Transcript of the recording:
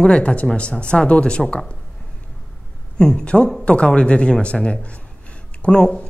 ぐらい経ちました。さあどうでしょうか。うん、ちょっと香り出てきましたね。この